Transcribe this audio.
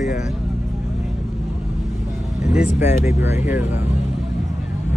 Yeah. And this bad baby right here though.